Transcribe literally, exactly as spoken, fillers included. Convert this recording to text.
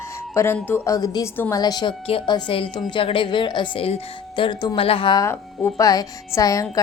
परंतु अगदीच तुम्हाला शक्य असेल, तुमच्याकडे वेळ असेल तर तुम्हाला हा उपाय सायंकाळी.